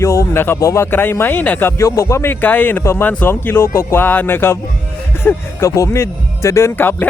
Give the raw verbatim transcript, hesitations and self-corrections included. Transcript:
โยมนะครับบอกว่าไกลไหมนะครับโยมบอกว่าไม่ไกลนะประมาณ สอง กิโลกว่าๆนะครับ กับผมนี่จะเดินกลับแล้ว